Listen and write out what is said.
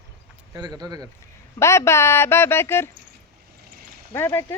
Tata कर, टाटा कर. Bye bye, bye bye कर, बाय बाय कर.